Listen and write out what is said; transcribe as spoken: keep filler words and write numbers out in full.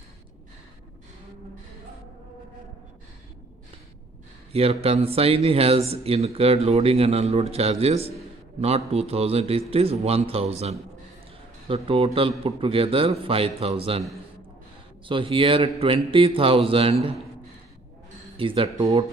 Here consignee has incurred loading and unload charges, not two thousand, it is one thousand. So total put together five thousand. So here twenty thousand is the total.